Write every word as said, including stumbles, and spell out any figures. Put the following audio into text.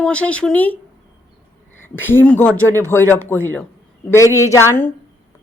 মশাই শুনি? ভীম গর্জনে ভৈরব কহিল, বেরিয়ে যান।